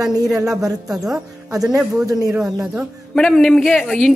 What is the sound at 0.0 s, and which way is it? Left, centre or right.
Speech, right.